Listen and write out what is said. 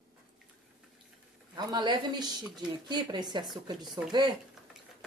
Dá uma leve mexidinha aqui para esse açúcar dissolver.